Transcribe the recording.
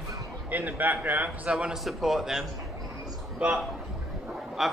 In the background because I want to support them, but I've